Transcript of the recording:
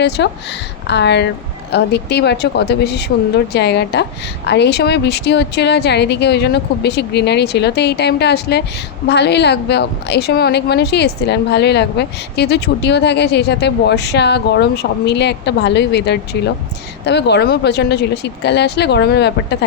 পেরেছো। আর দেখতেই পারছো কত বেশি সুন্দর জায়গাটা। আর এই সময় বৃষ্টি হচ্ছিলো চারিদিকে, ওই জন্য খুব বেশি গ্রিনারি ছিল। তো এই টাইমটা আসলে ভালোই লাগবে। এই সময় অনেক মানুষই এসেছিলেন, ভালোই লাগবে। যেহেতু ছুটিও থাকে, সেই সাথে বর্ষা গরম সব মিলে একটা ভালোই ওয়েদার ছিল। তবে গরমও প্রচণ্ড ছিল। শীতকালে আসলে গরমের ব্যাপারটা থাকে।